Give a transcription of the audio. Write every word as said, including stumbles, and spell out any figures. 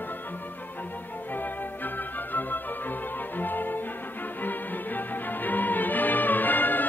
(no speech)